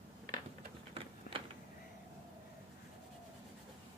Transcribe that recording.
(no speech)